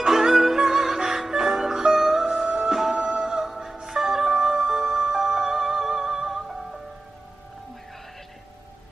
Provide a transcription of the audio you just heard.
끝나는 곳으로. Oh my god.